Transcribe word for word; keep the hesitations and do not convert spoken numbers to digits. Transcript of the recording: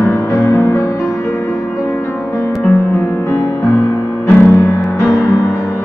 (no speech)